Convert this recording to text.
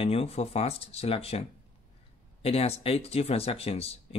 Menu for fast selection. It has 8 different sections,